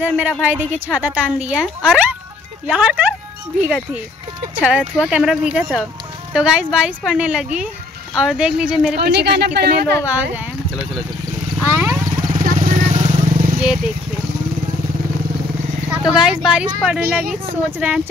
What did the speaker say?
इधर मेरा भाई देखिए छाता तान दिया है। अरे यार कर भीगा थी, थोड़ा कैमरा भीगा था। तो गाइस बारिश पड़ने लगी और देख लीजिए मेरे पीछे पीछे कितने लोग आ गए हैं। चलो चलो चलो चलो। आए? ये देखिए। तो गाइस बारिश पड़ने लगी, सोच रहे हैं।